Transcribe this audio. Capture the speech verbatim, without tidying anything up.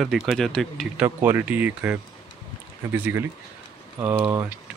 देखा जाए तो एक ठीक ठाक क्वालिटी एक है बेसिकली।